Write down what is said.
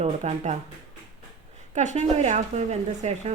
കൊടുക്കാം കേട്ടോ. കഷ്ണങ്ങൾ ഒരു ഹാഫ് വെന്ത ശേഷം.